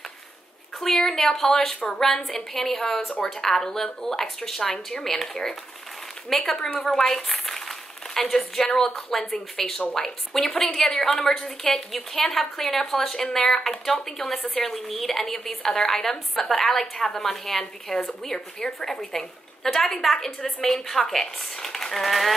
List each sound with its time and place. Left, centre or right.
0.7 s a woman's voice: centre
6.8 s a sound: centre
8.9 s a woman's voice: centre